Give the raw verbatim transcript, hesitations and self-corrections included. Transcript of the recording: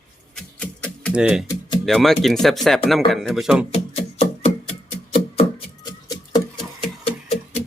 นี่ เดี๋ยวมากินแซ่บๆน้ำกันท่านผู้ชม